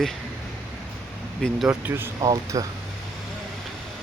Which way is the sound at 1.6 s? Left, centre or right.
Right.